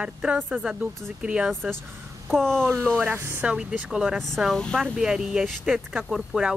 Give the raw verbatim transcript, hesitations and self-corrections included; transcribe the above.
Tranças adultos e crianças, coloração e descoloração, barbearia, estética corporal.